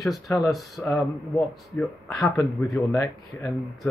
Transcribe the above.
Just tell us what happened with your neck and